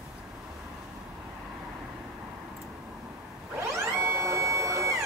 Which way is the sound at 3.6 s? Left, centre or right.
Right.